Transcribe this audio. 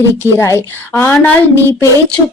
இருக்கிறாய். ஆனால் நீ பேச்சு.